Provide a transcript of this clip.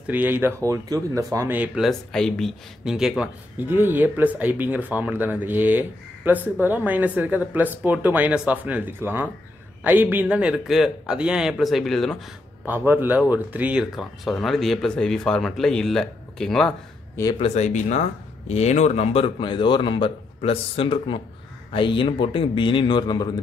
3i the whole cube இந்த form a plus ib. நீங்கள் கேட்கலாம், இதுவே ஏ ப்ளஸ் ஐபிங்கிற ஃபார்மெட் தானே இது. ஏ ப்ளஸ்க்கு பதிலாக மைனஸ் இருக்குது, அதை ப்ளஸ் போட்டு மைனஸ் ஆஃப்னு எழுதிக்கலாம். ஐபின்னு தானே இருக்குது, அது ஏன் ஏ ப்ளஸ் ஐபி எழுதணும்? பவரில் ஒரு 3 இருக்கலாம். ஸோ அதனால் இது ஏ ப்ளஸ் ஐபி ஃபார்மெட்டில் இல்லை. ஓகேங்களா? ஏ ப்ளஸ் ஐபின்னா ஏன்னு ஒரு நம்பர் இருக்கணும், ஏதோ ஒரு நம்பர் ப்ளஸ்ன்னு இருக்கணும், ஐன்னு போட்டு பின்னு இன்னொரு நம்பர் வந்து.